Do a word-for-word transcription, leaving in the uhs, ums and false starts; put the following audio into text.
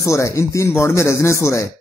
हो रहा है, इन तीन बॉन्ड में रेजोनेंस हो रहा है।